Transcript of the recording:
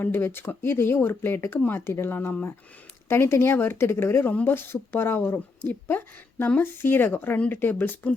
வச்சுக்கோம். இதையும் ஒரு பிளேட்டுக்கு மாற்றிடலாம். நம்ம தனித்தனியாக வறுத்து எடுக்கிற வரையும் ரொம்ப சூப்பராக வரும். இப்போ நம்ம சீரகம் 2 டேபிள் ஸ்பூன்.